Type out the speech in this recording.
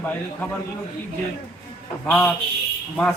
বাইরের খাবারগুলো কি যে ভাত, মাছ।